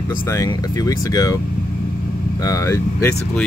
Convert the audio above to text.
This thing a few weeks ago, it basically